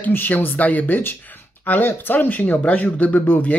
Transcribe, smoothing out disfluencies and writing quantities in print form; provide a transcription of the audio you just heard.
Jakim się zdaje być, ale wcale bym się nie obraził, gdyby był większy.